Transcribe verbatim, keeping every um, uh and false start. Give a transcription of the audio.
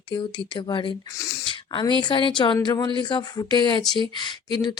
দিতেও দিতে পারেন। আমি এখানে চন্দ্রমল্লিকা ফুটে গেছে, কিন্তু।